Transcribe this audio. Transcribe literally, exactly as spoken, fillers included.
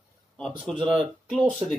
आप इसको जरा क्लोज से।